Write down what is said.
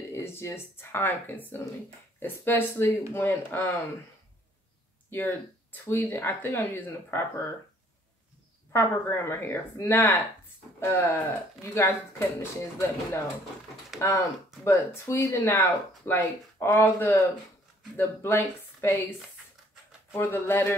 It's just time consuming, especially when you're tweeding. I think I'm using the proper grammar here. If not, you guys with cutting machines, let me know. But tweeding out like all the blank space for the letters.